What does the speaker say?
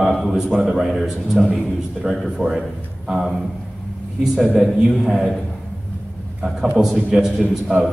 Who is one of the writers, and Tony, who's the director for it, he said that you had a couple suggestions of